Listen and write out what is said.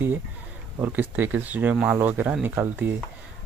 है और किस तरीके से जो है माल वगैरह निकालती है।